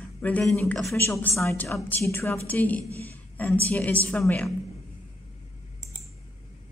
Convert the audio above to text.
Ralink official site up to 12D, and here is firmware.